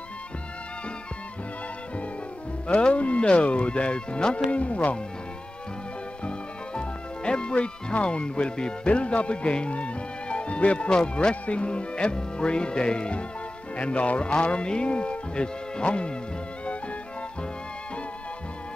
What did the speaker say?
Oh no, there's nothing wrong. Every town will be built up again. We're progressing every day, and our army is strong.